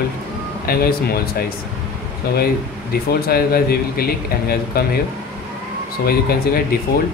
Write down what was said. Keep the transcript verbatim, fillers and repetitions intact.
And guys small size. So guys default size guys we will click and guys come here. So guys you can see guys default.